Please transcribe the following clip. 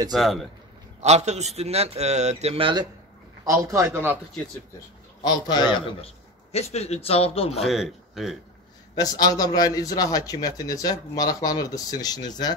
Bəli. Artıq üstündən deməli 6 aydan artıq keçibdir. 6 aya yaxındır. Heç bir cavab da olmadı. Xeyr, xeyr. Bəs Ağdam rayon icra hakimiyyəti necə? Maraqlanırdı sizin işinizlə.